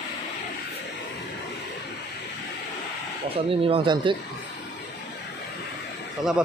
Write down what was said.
Kawasan ini memang cantik. Sana.